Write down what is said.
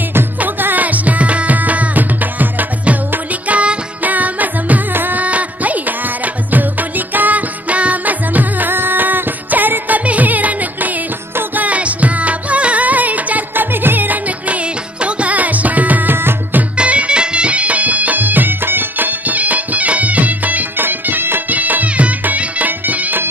خوږه اشنا. یاره په زړه ولیکه نامه زما، یاره په زړه ولیکه نامه زما، چرته مې هېره نه کړې خوږه اشنا، وای چرته مې هېره نه کړې خوږه اشنا.